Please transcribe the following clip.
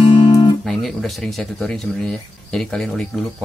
Nah, ini udah sering saya tutorin sebenarnya ya. Jadi kalian ulik dulu.